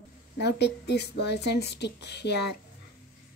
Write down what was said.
Now take these balls and stick here.